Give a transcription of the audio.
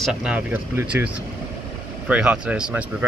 Sat nav, you got the Bluetooth. Very hot today, it's a nice bit of